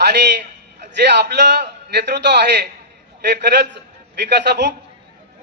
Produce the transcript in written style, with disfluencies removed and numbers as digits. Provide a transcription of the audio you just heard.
आणि जे आपलं नेतृत्व आहे हे खरंच विकासाभूक.